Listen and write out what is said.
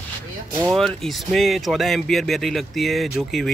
और इसमें 14 ampere battery लगती है जो कि।